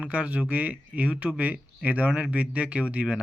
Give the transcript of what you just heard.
এখনকার যুগে ইউটিউবে এ ধরনের বিদ্যা কেউ দিবে না।